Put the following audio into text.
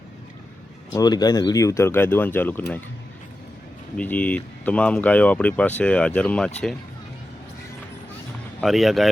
હું ઓલી ગાયનો વિડીયો ઉતાર, ગાય દોવાનું ચાલુ કરી નાખી. બીજી તમામ ગાયો આપણી પાસે હાજરમાં છે. આર્યા ગાય.